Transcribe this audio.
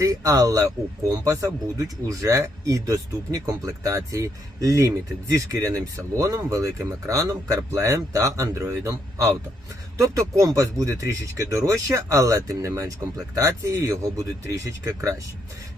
Але у Компаса будуть уже і доступні комплектації Limited зі шкіряним салоном, великим екраном, CarPlay та Android Auto. Тобто Компас буде трішечки дорожче, але тим не менш комплектації його будуть трішечки краще.